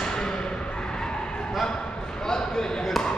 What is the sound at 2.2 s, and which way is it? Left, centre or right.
Basketball bounce, centre.